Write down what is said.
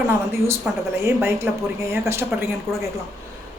நான் வந்து யூஸ் பண்ணுறதில்ல. ஏன் பைக்கில் போகிறீங்க, ஏன் கஷ்டப்படுறீங்கன்னு கூட கேட்கலாம்.